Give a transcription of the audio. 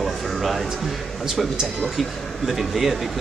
For a ride. I just we're dead lucky living here because.